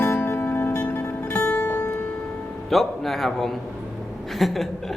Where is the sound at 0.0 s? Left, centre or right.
Left.